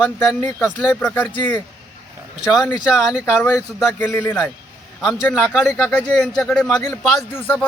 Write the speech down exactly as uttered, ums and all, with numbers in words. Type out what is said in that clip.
पण त्यांनी कसल्याही प्रकारची शहानिशा आणि कारवाईसुद्धा केलेली नाही. आमचे नाकाडे काकाजी यांच्याकडे मागील पाच दिवसापासून.